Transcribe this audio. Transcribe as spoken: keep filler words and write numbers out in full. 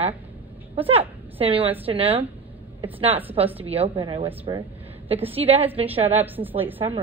What's up? Sammy wants to know. It's not supposed to be open, I whisper. The casita has been shut up since late summer.